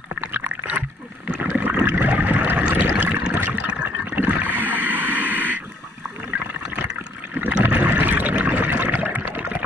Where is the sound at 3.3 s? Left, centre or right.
Right.